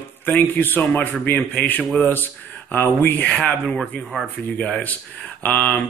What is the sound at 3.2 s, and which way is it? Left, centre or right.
Speech, centre.